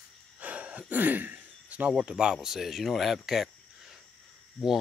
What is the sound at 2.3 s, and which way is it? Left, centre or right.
Speech, centre.